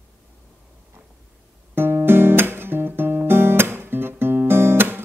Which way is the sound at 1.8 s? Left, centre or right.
Right.